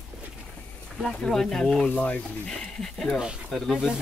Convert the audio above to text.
Black A bit rhino. More lively. Yeah, a little bit.